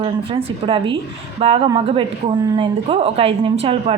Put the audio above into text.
చూడండి ఫ్రెండ్స్, ఇప్పుడు అవి బాగా మగ్గబెట్టుకునేందుకు ఒక 5 నిమిషాల పాటు.